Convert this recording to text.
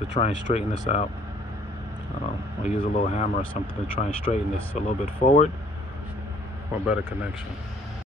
To try and straighten this out. I'll use a little hammer or something to try and straighten this a little bit forward for a better connection.